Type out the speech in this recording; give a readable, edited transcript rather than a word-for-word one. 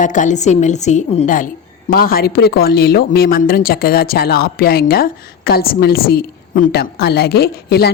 కలిసి మెలిసి ఉండాలి. మా హరిపురి కాలనీలో మేమందరం చక్కగా చాలా ఆప్యాయంగా కలిసిమెలిసి ఉంటాం. అలాగే ఇలా.